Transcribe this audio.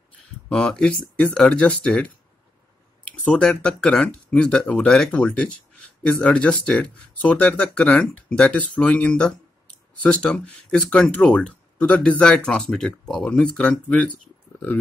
is adjusted so that the current, means the direct voltage, is adjusted so that the current that is flowing in the system is controlled to the desired transmitted power. Means current will